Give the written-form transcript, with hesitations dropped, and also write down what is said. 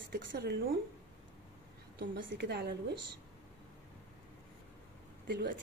تكسر اللون، حطهم بس كده على الوش. دلوقتي.